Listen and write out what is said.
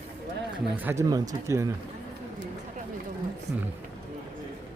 그냥 사진만 찍기에는. 사람이 너무 없어.